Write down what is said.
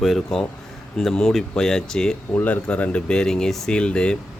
போயிருக்கும். இந்த மூடி போயாச்சு. உள்ளே இருக்கிற ரெண்டு பேரிங்கு சீல்டு.